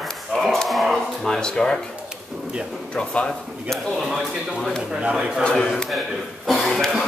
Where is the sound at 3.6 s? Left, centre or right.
Centre.